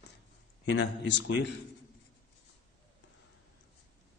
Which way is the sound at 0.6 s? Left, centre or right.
Left.